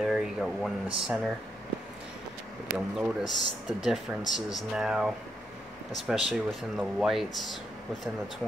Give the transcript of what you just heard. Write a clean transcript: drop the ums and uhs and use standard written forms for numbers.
There you got one in the center. But you'll notice the differences now, especially within the whites, within the